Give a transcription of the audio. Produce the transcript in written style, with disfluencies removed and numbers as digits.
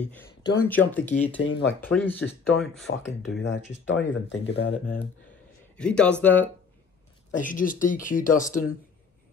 Don't jump the guillotine. Like, please just don't fucking do that. Just don't even think about it, man. If he does that, they should just DQ Dustin.